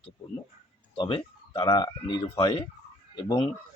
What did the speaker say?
গুরুত্বপূর্ণ। তবে তারা নির্ভয়ে এবং।